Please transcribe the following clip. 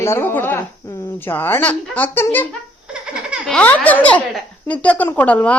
ಎಲ್ಲರಿಗೂ ಕೊಡ್ತಾನೆ. ಜಾಣ. ಅಕ್ಕನ್ಗೆ, ಅಕ್ಕನ್ಗೆ, ನಿತ್ಯಕ್ಕನ್ ಕೊಡಲ್ವಾ?